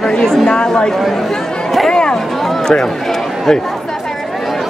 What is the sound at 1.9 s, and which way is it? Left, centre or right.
Speech, left.